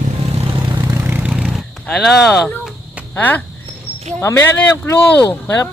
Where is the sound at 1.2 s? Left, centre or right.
Centre.